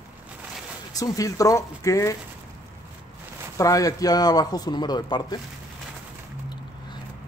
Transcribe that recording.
Es un filtro que trae aquí abajo su número de parte.